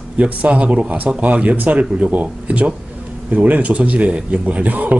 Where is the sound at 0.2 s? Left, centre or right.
Right.